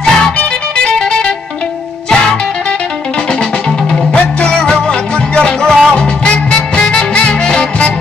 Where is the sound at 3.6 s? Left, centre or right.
Centre.